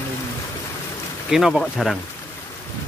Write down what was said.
Kenapa kok jarang?